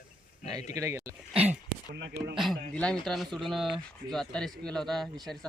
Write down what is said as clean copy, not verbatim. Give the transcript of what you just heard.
नाही, तिकडे गेला. दिला मित्रांनो सोडून. जो आत्ता रेस्क्यू केला होता विषारी.